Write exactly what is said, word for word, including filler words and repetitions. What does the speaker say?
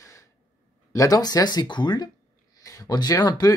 La danse est assez cool. On dirait un peu.